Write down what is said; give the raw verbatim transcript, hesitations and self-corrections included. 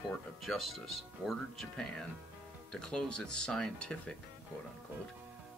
Court of Justice ordered Japan to close its scientific, quote-unquote,